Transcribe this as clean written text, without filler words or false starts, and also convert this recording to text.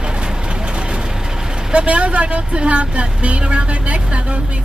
The males are known to have that mane around their necks. Now those manes